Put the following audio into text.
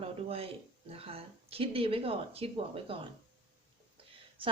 เราด้วยนะคะ คิดดีไว้ก่อน คิดบวกไว้ก่อน